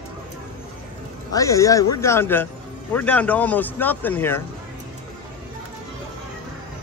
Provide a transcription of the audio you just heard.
Ay, ay, ay, we're down to almost nothing here.